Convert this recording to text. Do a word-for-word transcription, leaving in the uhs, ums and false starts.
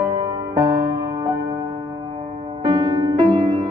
(no speech)